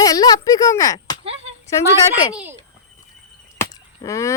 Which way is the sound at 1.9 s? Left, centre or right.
Centre.